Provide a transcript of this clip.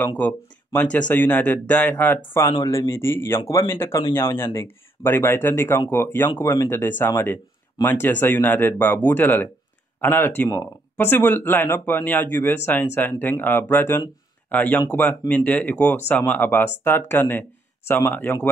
Loŋ ko Manchester United die hard fanolu le mu i ti, Yankuba Minteh kanu ɲaa wo ɲaandiŋ. Bari i be a yitandi kaŋ ko Yankuba Minteh de saama de, Manchester United be a buutee la le, a niŋ a la tiimoo. Possible lineup, niŋ i ye a juubee saayiŋ saayiŋ teŋ, Brighton, Yankuba Minteh, i ko saama a be a start kaŋ ne. Saama Yankuba.